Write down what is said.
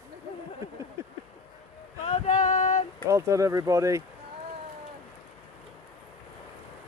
Well done! Well done, everybody.